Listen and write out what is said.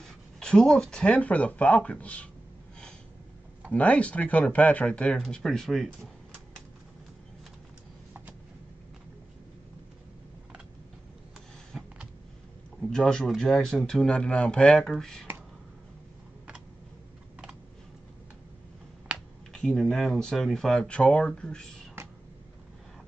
2 of 10 for the Falcons. Nice three-color patch right there. That's pretty sweet. Joshua Jackson, 299 Packers. Keenan Allen, 75 Chargers.